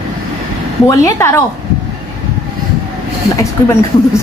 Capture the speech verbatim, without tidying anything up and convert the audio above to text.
बोलनी है तारो। इसको बंद कर दो।